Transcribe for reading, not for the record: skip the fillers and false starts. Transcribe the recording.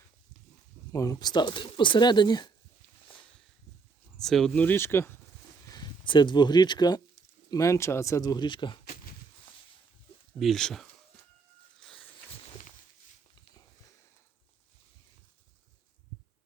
Можна поставити посередині. Це однорічка, це двохрічка менша, а це двохрічка більша.